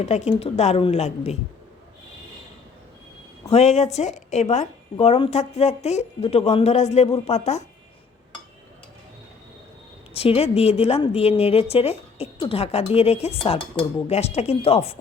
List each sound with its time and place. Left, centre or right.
0.0 s a woman's voice: left
3.5 s a woman's voice: left
10.2 s a woman's voice: left